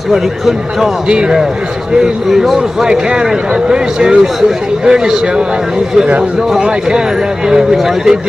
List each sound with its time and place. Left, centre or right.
0.1 s a man's voice: centre
1.0 s a man's voice: centre
2.0 s a man's voice: centre
6.5 s a man's voice: centre